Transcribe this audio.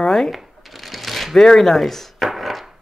All right. Very nice.